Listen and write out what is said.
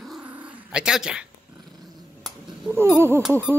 I told ya.